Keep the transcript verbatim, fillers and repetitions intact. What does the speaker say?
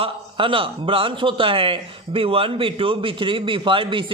है ना ब्रांच होता है B one B two B three B five B.